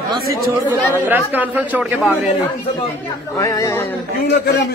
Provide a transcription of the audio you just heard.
Press conference छोड़ के भाग रहे हैं जी। आए आए आए। क्यों ना करें?